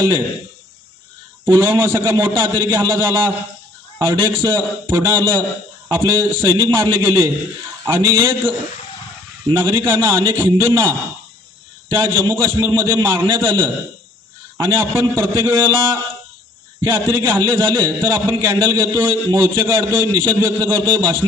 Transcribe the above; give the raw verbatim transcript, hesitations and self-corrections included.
हल्ले, पुलवामासारखा मोठा अतिरेकी हल्ला झाला, आरडीएक्स फोडण्यात आलं, आपले सैनिक मारले गेले आणि एक नागरिकांना, अनेक हिंदूंना त्या जम्मू काश्मीरमध्ये मारण्यात आलं. आणि आपण प्रत्येक वेळेला हे अतिरेकी हल्ले झाले तर आपण कॅन्डल घेतोय, मोर्चे काढतोय, निषेध व्यक्त करतोय, भाषण.